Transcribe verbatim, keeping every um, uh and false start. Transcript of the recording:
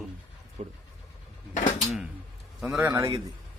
ఇప్పుడు ఉమ్, తొందరగా నలిగిద్ది.